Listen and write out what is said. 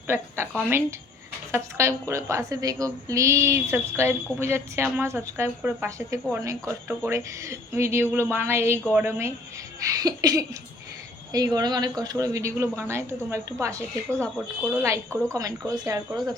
একটা comment, subscribe করে পাশে থেকো প্লিজ। সাবস্ক্রাইব কমে যাচ্ছে আমার, সাবস্ক্রাইব করে পাশে থেকো। অনেক কষ্ট করে ভিডিওগুলো বানাই এই গরমে, এই গরমে অনেক কষ্ট করে ভিডিওগুলো বানাই। তো তোমরা একটু পাশে থেকো, সাপোর্ট করো, লাইক করো, কমেন্ট করো, শেয়ার করো।